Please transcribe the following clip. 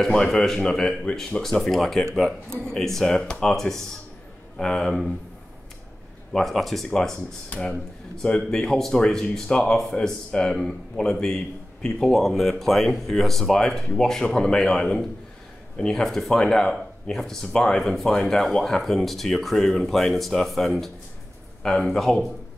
My version of it, which looks nothing like it, but it's artistic license. So the whole story is you start off as one of the people on the plane who has survived. You wash up on the main island, and you have to find out, you have to survive and find out what happened to your crew and plane and stuff. And the whole